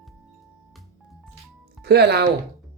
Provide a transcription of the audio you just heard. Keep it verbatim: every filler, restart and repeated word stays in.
เพื่อเรา